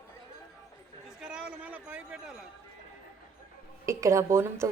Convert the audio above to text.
తీసుకురావాలి, మళ్ళీ పై పెట్టాలా. ఇక్కడ బోనంతో.